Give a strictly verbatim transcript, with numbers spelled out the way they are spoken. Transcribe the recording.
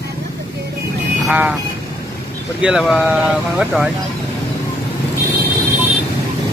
À, bên kia là Phan Ích rồi.